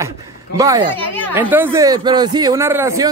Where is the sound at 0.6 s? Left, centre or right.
Centre.